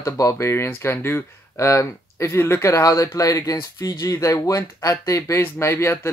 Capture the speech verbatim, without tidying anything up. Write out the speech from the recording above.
The Barbarians can do. Um, if you look at how they played against Fiji, they weren't at their best, maybe at the